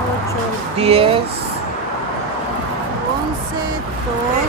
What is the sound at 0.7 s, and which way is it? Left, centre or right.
Speech, centre.